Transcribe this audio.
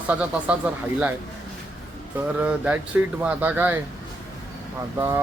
तसाच्या तसाच राहिला आहे. तर that's it. मग आता काय, आता.